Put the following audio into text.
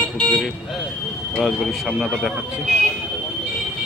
কুচবিহারের রাজবাড়ির সামনাটা দেখাচ্ছি।